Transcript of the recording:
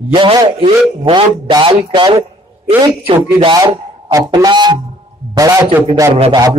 यह एक वोट डालकर एक चौकीदार अपना बड़ा चौकीदार बनाता। आप।